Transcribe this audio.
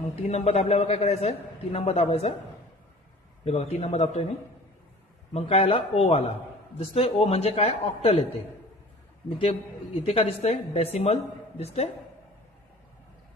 मग 3 number दाबल्यावर काय करायचं आहे? 3 नंबर दाबायचा. हे बघा, 3 नंबर दाबतोय मी. मग काय आला? ओ आला. दिसतोय? ओ म्हणजे काय? ऑक्टल येते. मी ते इथे का दिसतंय? डेसिमल दिसतंय.